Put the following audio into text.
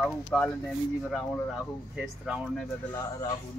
राहु काल नेमी जी में रावण राहु, भेष रावण ने बदला, राहु।